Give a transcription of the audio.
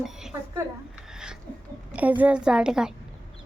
పట్టుకోరా. తాటికాయ.